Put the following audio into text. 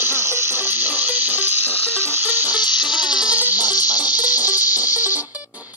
Ravioli. Ah, mamma mia.